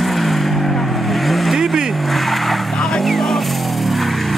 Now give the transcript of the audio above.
Tibi!